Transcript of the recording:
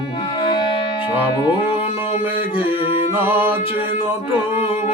শ্রাবণ মেঘে নাচে নট।